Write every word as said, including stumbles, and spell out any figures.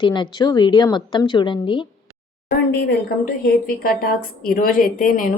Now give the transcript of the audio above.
తినచ్చు. వీడియో మొత్తం చూడండి. అండి, welcome to Hethvika talks. ఈరోజు అయితే నేను.